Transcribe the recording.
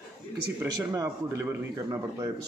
किसी प्रेशर में आपको डिलीवर नहीं करना पड़ता है।